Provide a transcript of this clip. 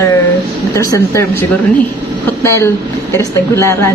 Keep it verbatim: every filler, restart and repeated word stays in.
Metro Center siguro ni hotel diri sa Tagbilaran.